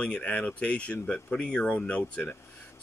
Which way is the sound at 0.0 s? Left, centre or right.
Centre.